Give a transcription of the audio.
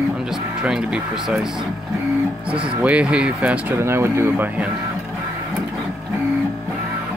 I'm just trying to be precise. This is way faster than I would do it by hand.